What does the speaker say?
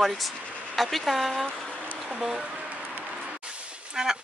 Alexis. À plus tard. Trop beau. Voilà.